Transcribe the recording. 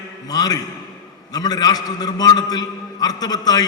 മാറി നമ്മുടെ രാഷ്ട്ര നിർമ്മാണത്തിൽ അർത്ഥവത്തായി.